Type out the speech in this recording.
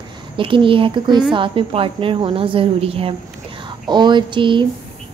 लेकिन ये है कि कोई साथ में पार्टनर होना ज़रूरी है। और जी।